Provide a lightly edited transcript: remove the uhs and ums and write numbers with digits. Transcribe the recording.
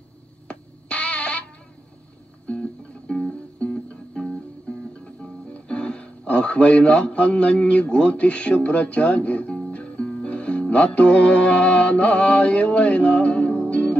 Ах, война, она не год еще протянет, на то она и война.